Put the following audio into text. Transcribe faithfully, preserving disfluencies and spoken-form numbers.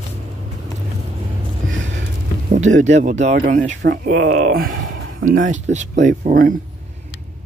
We'll do a devil dog on this front wall. A nice display for him.